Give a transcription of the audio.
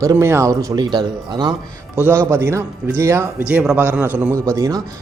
பெருமையாக அவரும் சொல்லிக்கிட்டார். ஆனால் பொதுவாக பார்த்தீங்கன்னா விஜய பிரபாகரன் சொல்லும்போது பார்த்தீங்கன்னா